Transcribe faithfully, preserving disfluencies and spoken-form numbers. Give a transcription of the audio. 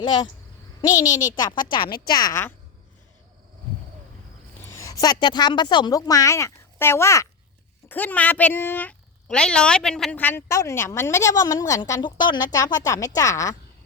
เลย นี่นี่นี่จ้ะพ่อจ๋าแม่จ๋า สัจธรรมผสมลูกไม้น่ะ แต่ว่า ขึ้นมาเป็น ร้อยร้อยๆเป็นพันพันๆต้นเนี่ย มันไม่ได้ว่ามันเหมือนกันทุกต้นนะจ๊ะพ่อจ๋าแม่จ๋า